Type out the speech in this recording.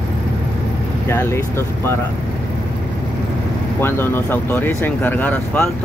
Ya listos para cuando nos autoricen cargar asfalto.